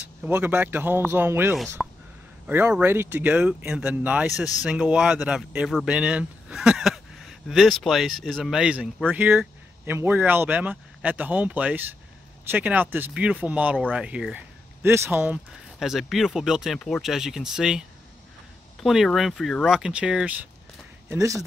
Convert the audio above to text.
And welcome back to Homes on Wheels. Are y'all ready to go in the nicest single wide that I've ever been in? This place is amazing. We're here in Warrior, Alabama at the Homeplace, checking out this beautiful model right here. This home has a beautiful built-in porch, as you can see. Plenty of room for your rocking chairs. And this is